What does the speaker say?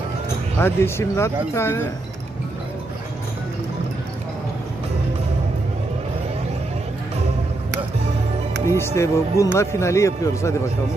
Hadi şimdi at bir tane. İşte bu. Bununla finali yapıyoruz. Hadi bakalım.